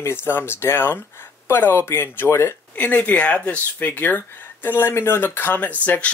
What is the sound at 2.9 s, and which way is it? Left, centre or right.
Speech, left.